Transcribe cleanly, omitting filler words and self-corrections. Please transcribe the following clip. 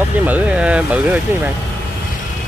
Với mử bự nữa chứ các bạn.